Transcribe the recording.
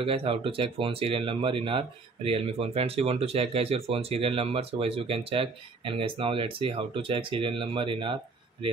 Guys, how to check phone serial number in our Realme phone. Friends, you want to check guys your phone serial number, so guys you can check. And guys, now let's see how to check serial number in our